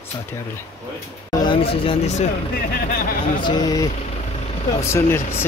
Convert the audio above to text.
साथीहरूले। हामी चाहिँ जाँदैछु, हामी चाहिँ अब सुनेर।